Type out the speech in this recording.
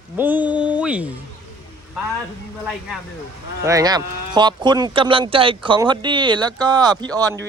บุ้ย ป้าถึงอะไรงามเลย อะไรงาม ขอบคุณกำลังใจของฮอดดี้แล้วก็พี่ออน